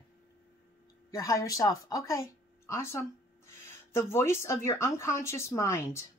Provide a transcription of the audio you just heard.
Your higher self. Okay, awesome. The voice of your unconscious mind.